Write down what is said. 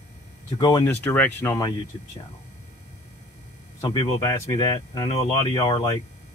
to go in this direction on my YouTube channel? Some people have asked me that, and I know a lot of y'all are like,